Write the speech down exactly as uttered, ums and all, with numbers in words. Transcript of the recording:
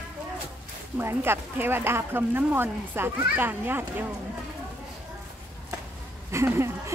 เหมือนกับเทวดาพรหมน้ำมนต์สาธุการญาติโยม